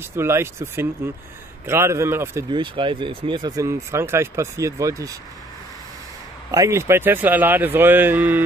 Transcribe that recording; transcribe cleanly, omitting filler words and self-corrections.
So leicht zu finden, gerade wenn man auf der Durchreise ist. Mir ist das in Frankreich passiert, wollte ich eigentlich bei Tesla-Ladesäulen.